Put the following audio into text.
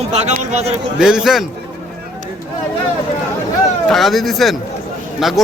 দিয়ে দিছেন? টাকা দিয়ে দিছেন না?